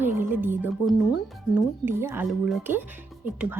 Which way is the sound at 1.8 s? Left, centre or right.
Centre.